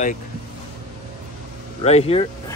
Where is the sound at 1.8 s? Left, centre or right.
Centre.